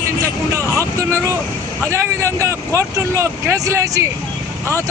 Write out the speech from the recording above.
ఆపుతున్నారు. అదేవిధంగా కోర్టుల్లో కేసులేసి ఆ.